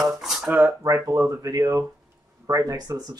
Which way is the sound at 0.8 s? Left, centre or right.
Right.